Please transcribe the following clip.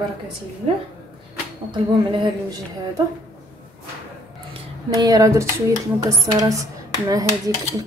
بركة الله نقلبوهم على هذا الوجه هذا. هنايا راه درت شوية المكسرات مع هذيك.